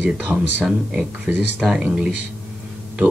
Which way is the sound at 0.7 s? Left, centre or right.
Centre.